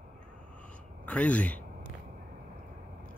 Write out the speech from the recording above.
Crazy.